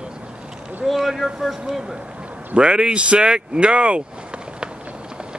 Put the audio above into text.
We're going on your first movement. Ready, set, go.